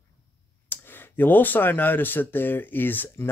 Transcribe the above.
You'll also notice that there is